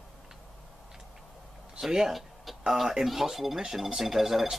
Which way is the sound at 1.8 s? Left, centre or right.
Centre.